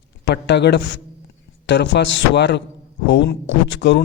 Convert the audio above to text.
पट्टागड तर्फा स्वार होऊन कूच करून.